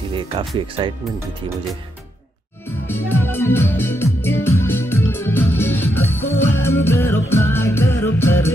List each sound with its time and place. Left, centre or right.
0.1 s speech: centre
2.9 s music: centre